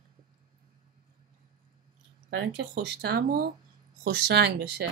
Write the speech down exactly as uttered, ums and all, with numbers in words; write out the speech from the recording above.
برای اینکه خوش‌طعم و خوش رنگ بشه.